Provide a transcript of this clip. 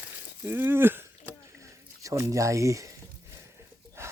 อื้อ ช่อนใหญ่